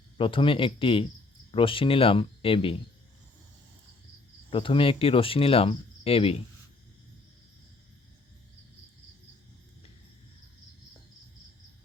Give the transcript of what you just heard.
প্রথমে একটি রশ্মি নিলাম এবি। প্রথমে একটি রশ্মি নিলাম এবি।